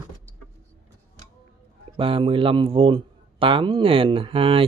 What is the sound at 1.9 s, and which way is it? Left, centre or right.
Speech, right.